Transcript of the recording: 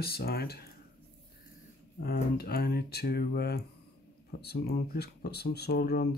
This side, and I need to put some. I'm just gonna put some solder on.